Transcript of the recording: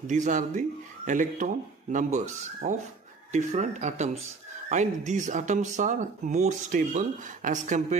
These are the electron numbers of different atoms, and these atoms are more stable as compared.